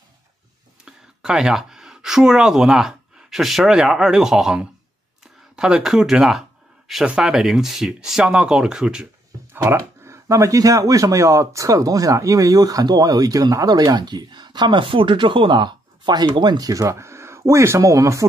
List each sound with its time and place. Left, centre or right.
0.8 s speech: centre
9.7 s speech: right